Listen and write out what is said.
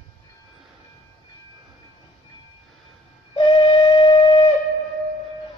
(no speech)